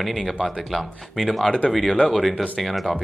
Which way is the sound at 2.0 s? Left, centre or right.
Centre.